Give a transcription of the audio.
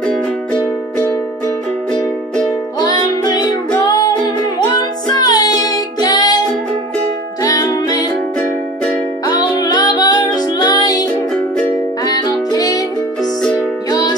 Let me roam once again down in old lover's lane, and I'll kiss your